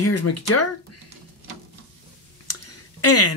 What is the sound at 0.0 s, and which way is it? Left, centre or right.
Speech, left.